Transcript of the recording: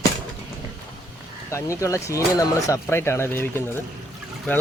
കഞ്ഞിക്കുള്ള ചീനി നമ്മൾ സെപ്പറേറ്റ് ആണ് വേവിക്കുന്നത്.